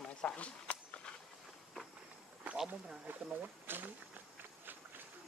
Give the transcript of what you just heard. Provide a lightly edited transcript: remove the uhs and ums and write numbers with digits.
ម៉ែសាក់បងមុនណាឲ្យកណូត។